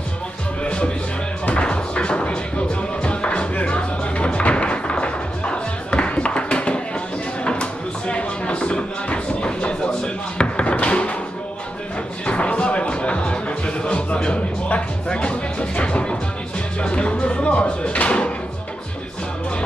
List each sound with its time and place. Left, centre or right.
1.5 s music: left
8.1 s a sound: left
12.3 s music: left